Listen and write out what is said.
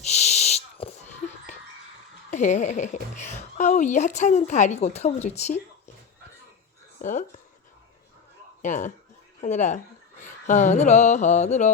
아우, 이 하찮은 다리가 어떡하면 좋지? 어? 야, 하늘아. 하늘아, 하늘아.